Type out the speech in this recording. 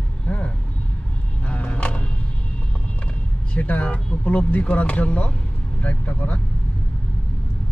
হ্যাঁ, সেটা উপলব্ধি করার জন্য ড্রাইভটা করা।